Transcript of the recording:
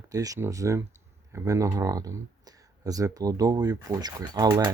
Практично з виноградом, з плодовою почкою. Але